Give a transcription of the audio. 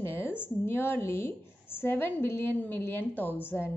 Is nearly 7 billion million thousand.